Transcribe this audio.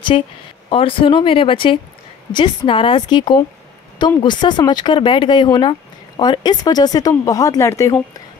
और सुनो मेरे बच्चे, जिस नाराज़गी को तुम गुस्सा समझकर बैठ गए हो ना, और इस वजह से तुम बहुत लड़ते हो।